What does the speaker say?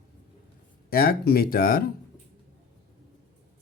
1 metre.